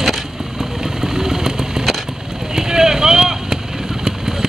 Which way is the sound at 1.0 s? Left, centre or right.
Centre.